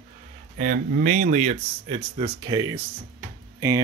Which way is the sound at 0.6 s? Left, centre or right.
Right.